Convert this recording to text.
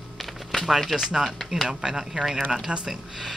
by just not, you know, by not caring or not testing.